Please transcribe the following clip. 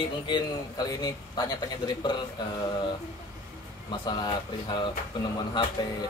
Mungkin kali ini tanya-tanya driver masalah perihal penemuan HP.